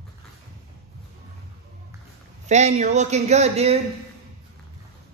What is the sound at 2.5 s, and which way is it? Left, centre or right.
A man's voice, right.